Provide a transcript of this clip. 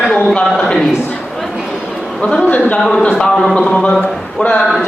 ওঙ্কারটাকে নিয়ে এসেছে। কথা বলছেন জাগরিত স্থান প্রথম ওরা।